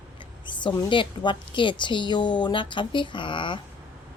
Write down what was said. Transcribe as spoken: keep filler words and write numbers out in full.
สมเด็จวัดเกตชโยนะคะพี่ขา